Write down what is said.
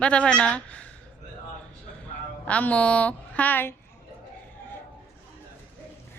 ব্যথা পায় না। আম্মু হাই।